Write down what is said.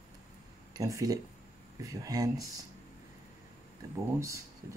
You can feel it with your hands, the bones. So